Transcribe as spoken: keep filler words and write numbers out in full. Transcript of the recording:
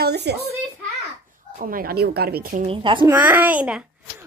Oh, this is. Oh, this hat. Oh my god, you gotta be kidding me. That's mine.